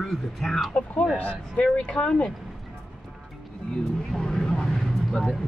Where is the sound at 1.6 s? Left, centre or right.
Left.